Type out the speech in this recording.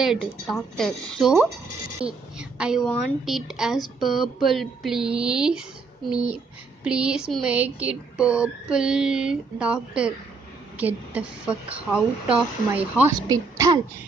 Doctor: So? Me: I want it as purple, please. Me: Please make it purple. Doctor: Get the fuck out of my hospital.